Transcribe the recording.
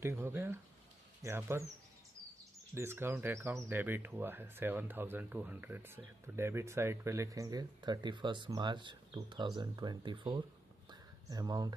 हो गया। यहाँ पर discount account debit हुआ है 7,200 से, तो डेबिट साइड पे लिखेंगे 31 March 2024, amount.